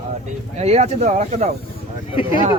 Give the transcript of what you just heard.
এ আছে তো, আরেকটা দাও। হ্যাঁ।